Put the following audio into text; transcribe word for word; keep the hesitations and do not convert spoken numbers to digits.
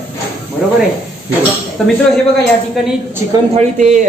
बरोबर आहे. तर मित्र, हे बघा, या ठिकाणी चिकन थाळी ते.